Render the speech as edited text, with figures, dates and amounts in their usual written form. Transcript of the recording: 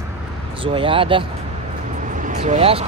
Zoiada. Zoiash.